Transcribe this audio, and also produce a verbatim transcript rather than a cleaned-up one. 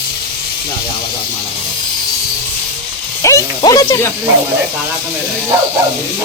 ಏಯ್, ಹೋಗಚ್ಚ.